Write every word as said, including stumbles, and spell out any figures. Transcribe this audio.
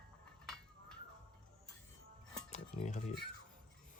แบบนี้ครับพี่